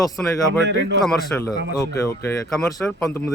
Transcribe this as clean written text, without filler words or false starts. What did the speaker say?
వస్తున్నాయి కాబట్టి రెండు commercial. Okay, commercial 19.